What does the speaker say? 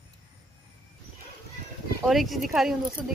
और एक चीज़ दिखा रही हूँ दोस्तों।